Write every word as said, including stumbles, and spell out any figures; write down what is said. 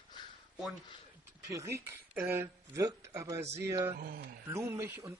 Und Perique äh, wirkt aber sehr blumig und